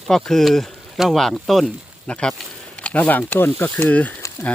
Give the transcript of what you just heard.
ก็คือระหว่างต้นนะครับ ระหว่างต้นก็คือ